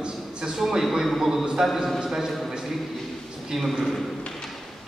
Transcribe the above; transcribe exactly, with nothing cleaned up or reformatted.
Це сума, якої би було достатньо забезпечити весь рік і спокійно прожити.